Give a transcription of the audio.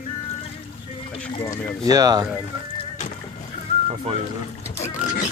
I should go on the other side. How funny is that?